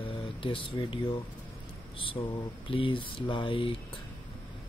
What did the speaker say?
this video. So please like.